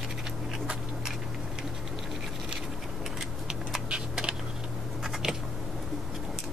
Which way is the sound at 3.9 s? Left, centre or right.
Centre.